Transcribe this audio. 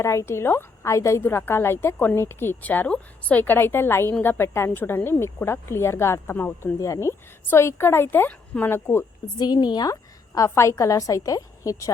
వెరైటీలో 5-5 రకాలు అయితే కొన్నిటికి ఇచ్చారు. సో ఇక్కడైతే లైన్గా పెట్టాను చూడండి, మీకు కూడా క్లియర్గా అర్థమవుతుంది అని. సో ఇక్కడైతే మనకు జీనియా 5 కలర్స్ అయితే ఇచ్చారు.